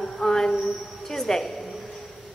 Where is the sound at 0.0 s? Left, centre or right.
Centre.